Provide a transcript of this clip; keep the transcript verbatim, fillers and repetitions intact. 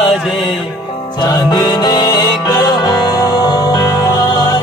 આજે ચાંદને કહો.